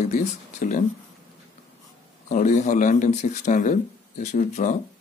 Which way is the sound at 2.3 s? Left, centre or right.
Left.